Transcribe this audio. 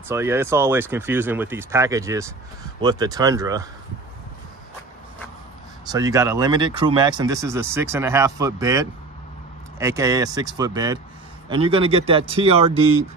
So yeah, it's always confusing with these packages with the Tundra. So you got a limited CrewMax, and this is a 6.5 foot bed, AKA a 6 foot bed. And you're gonna get that TRD.